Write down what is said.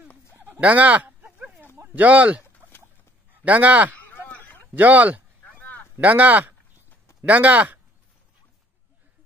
ডাঙ্গা জল, ডাঙ্গা জল, ডাঙ্গা ডাঙ্গা।